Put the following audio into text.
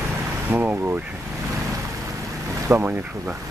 Много очень. Там они что-то.